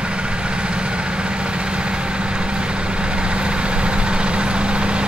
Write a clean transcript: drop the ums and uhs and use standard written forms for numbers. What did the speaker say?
(no speech)